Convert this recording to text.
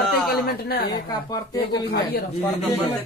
प्रत्येक एलिमेंट ना। ए का प्रत्येक एलिमेंट।